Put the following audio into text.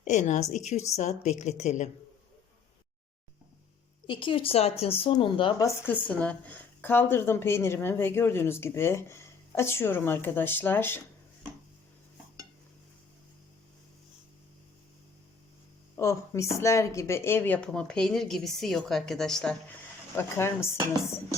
En az 2-3 saat bekletelim. 2-3 saatin sonunda baskısını kaldırdım peynirimi ve gördüğünüz gibi açıyorum arkadaşlar. Oh, misler gibi ev yapımı peynir gibisi yok arkadaşlar. Bakar mısınız?